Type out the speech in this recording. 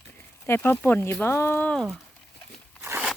แต่พอป่นอยู่บ่?